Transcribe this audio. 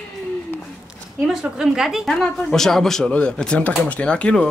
אמא שלו קוראים גדי? למה הכל זה? או שאבא שלו, לא יודע. לצלם אותך גם משתינה כאילו?